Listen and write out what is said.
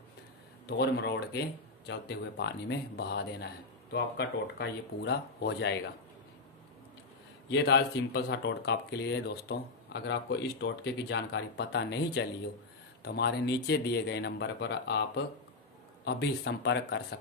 तोड़ मरोड़ के चलते हुए पानी में बहा देना है, तो आपका टोटका ये पूरा हो जाएगा। ये था सिंपल सा टोटका आपके लिए दोस्तों। अगर आपको इस टोटके की जानकारी पता नहीं चली हो तो हमारे नीचे दिए गए नंबर पर आप अभी संपर्क कर सकते।